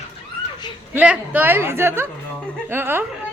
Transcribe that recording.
લે તો આવી જતો. હં.